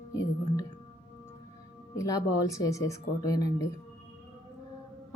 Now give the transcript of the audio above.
ఇదిగోండి, ఇలా బౌల్స్ వేసేసుకోవటమేనండి.